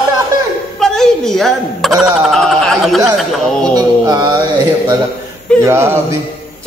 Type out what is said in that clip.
Para hindi yan. Para ayos. Putol. Ay, pala. Grabe.